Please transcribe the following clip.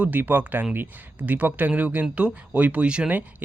দীপক টাংরিও কিন্তু ওই পজিশনে।